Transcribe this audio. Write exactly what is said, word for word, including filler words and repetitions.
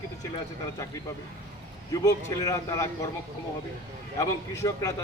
ছেলে আছে তারা চাকরি পাবে, যুবক ছেলেরা তারা কর্মক্ষম হবে এবং কৃষকরা।